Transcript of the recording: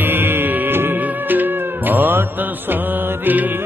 బాటసారి.